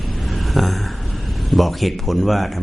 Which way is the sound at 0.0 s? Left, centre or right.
Centre.